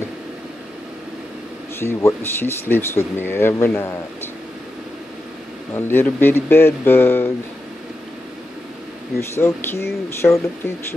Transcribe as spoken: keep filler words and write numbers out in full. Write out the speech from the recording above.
She she sleeps with me every night. My little bitty bed bug. You're so cute. Show the picture.